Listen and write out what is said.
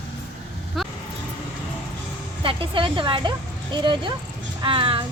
37th ward ఈరోజు.